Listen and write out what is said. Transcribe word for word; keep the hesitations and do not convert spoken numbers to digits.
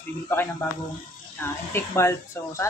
Bibili pa kayo ng bagong uh, intake valve. So, sana